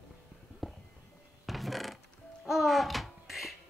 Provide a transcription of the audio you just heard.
O.